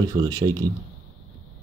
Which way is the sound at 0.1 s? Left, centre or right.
Centre.